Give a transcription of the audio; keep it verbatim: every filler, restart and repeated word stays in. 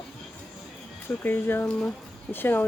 Çok heyecanlı. Nişan.